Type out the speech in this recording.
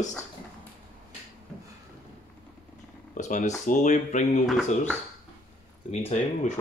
This man is slowly bringing over the scissors. In the meantime, we shall